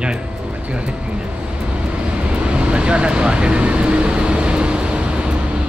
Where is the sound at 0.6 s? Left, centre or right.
Right.